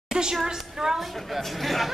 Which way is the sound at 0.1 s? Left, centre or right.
Right.